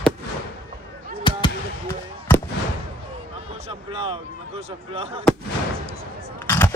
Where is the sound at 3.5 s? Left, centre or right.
Centre.